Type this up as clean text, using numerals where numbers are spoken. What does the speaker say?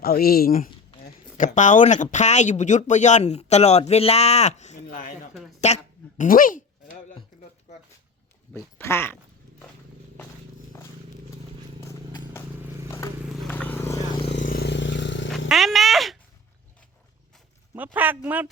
เอาเอง กระเป๋าน่ะก็พายอยู่บ่หยุดบ่หย่อนตลอดเวลา เงินหลายเนาะ จัก วุ้ย แล้วขึ้นรถก่อน ไปพาก มา มา เมือพักเมือ